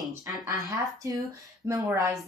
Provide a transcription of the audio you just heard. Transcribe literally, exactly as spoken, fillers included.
And I have to memorize.